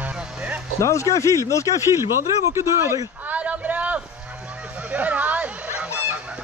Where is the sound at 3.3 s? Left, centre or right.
Right.